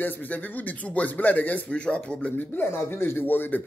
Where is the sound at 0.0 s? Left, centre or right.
Left.